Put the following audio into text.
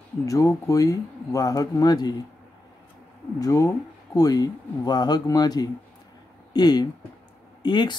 જો કોઈ વાહકમાંથી એ એક